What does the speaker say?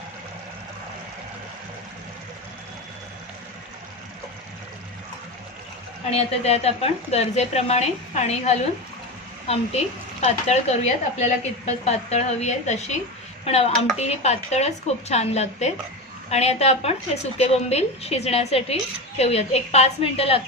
आणि आता त्यात आपण गरजेप्रमाणे पाणी घालून आमटी पातळ करूयात. आपल्याला कितपत पातळ हवी आहे तशी, पण आमटी ही पातळच खूप छान लागते. आणि आता आपण हे सुके बोंबील शिजण्यासाठी ठेवूयात. एक 5 मिनिटं लागतात.